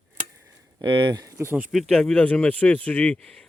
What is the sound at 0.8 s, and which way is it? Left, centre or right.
Speech, right.